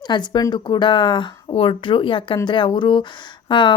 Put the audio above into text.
Husband ಕೂಡ ಹೊರಟ್ರು, ಯಾಕಂದರೆ ಅವರು.